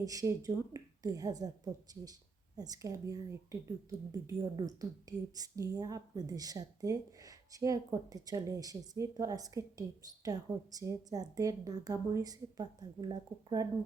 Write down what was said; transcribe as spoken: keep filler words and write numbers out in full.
তেইশে জুন দুই হাজার পঁচিশ। আজকে আমি আর একটি নতুন ভিডিও, নতুন টিপস নিয়ে আপনাদের সাথে শেয়ার করতে চলে এসেছি। তো আজকের টিপসটা হচ্ছে, যাদের নাগামরিচের পাতাগুলা কুকড়ানো।